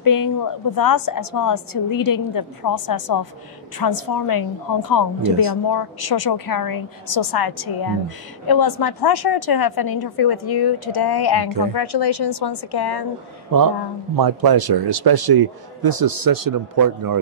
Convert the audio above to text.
Being with us as well as to leading the process of transforming Hong Kong to be a more social caring society. And it was my pleasure to have an interview with you today, and congratulations once again. Well, my pleasure, especially this is such an important